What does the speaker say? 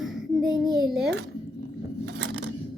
Deneyelim.